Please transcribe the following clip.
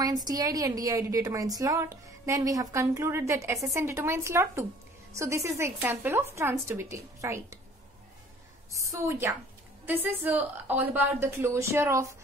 Determines TID and DID determines lot. Then we have concluded that SSN determines lot too. So this is the example of transitivity, right? So yeah, this is all about the closure of